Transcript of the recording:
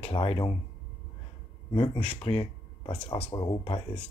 Kleidung, Mückenspray, was aus Europa ist.